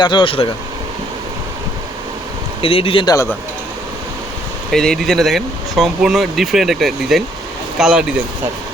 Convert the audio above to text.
1800 টাকা। এই ডিজাইনটা আলাদা। এই ডিজাইনটা দেখেন, সম্পূর্ণ ডিফারেন্ট একটা design, colour design sir.